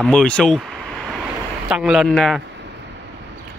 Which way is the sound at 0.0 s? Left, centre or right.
Centre.